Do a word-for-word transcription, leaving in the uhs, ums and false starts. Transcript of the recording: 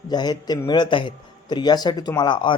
जे आहेत ते मिळत आहेत. तर यासाठी तुम्हाला.